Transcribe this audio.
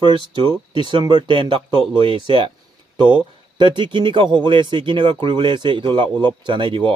1st to December 10 tak to loi ase. To tate kinika hobole ase, kinika kuribole ase, etu la olop janai dibo.